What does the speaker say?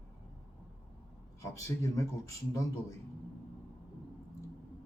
Hapse girme korkusundan dolayı.